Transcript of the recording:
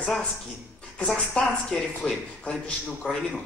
Казахский, казахстанский Орифлейм. Когда они пришли в Украину,